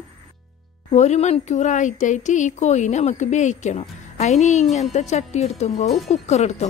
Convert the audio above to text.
ഒരു മണിക്കൂറായിട്ടായിട്ട് ഈ കോഴിനെ നമുക്ക് വേവിക്കണം. അതിന് ഇങ്ങനത്തെ ചട്ടി എടുത്തുങ്കോ കുക്കർ എടുത്തുങ്കോ.